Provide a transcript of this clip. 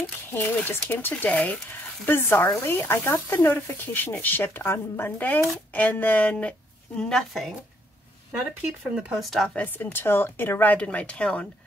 It just came today. Bizarrely, I got the notification it shipped on Monday and then nothing. Not a peep from the post office until it arrived in my town.